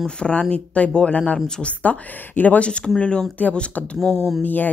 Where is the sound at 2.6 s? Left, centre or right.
Left.